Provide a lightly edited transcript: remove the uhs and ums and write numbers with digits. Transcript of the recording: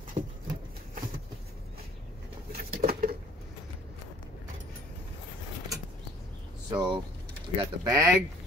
So we got the bag.